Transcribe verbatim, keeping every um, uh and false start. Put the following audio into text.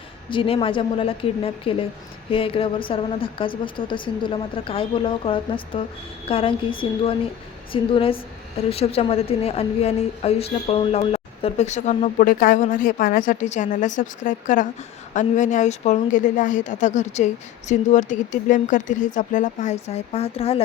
जिने माझ्या मुलाला किडनॅप केले. हे ऐकल्यावर सर्वांना धक्काच बसतो. तर सिंधूला मात्र काय बोलावं कळत नसतं, कारण की सिंधू आणि सिंधूनेच ऋषभच्या मदतीने अन्वी आणि आयुषला पळून लावून. तर प्रेक्षकांनो, पुढे काय होणार हे पाहण्यासाठी चॅनलला सबस्क्राईब करा. अन्वी आणि आयुष पळून गेलेले आहेत. आता घरचे सिंधूवरती किती ब्लेम करतील हेच आपल्याला पाहायचं आहे. पाहत राहा.